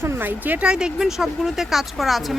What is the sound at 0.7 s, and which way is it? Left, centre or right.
Speech, centre.